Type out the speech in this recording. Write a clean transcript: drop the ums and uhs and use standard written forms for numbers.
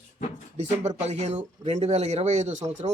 December 15, 2025 సంవత్సరం.